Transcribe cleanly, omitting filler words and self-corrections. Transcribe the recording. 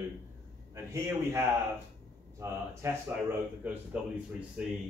And here we have a test I wrote that goes to W3C.